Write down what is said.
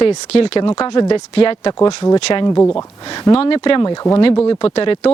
Скільки, ну, кажуть, десь 5 також влучань було. Но не прямих, вони були по території.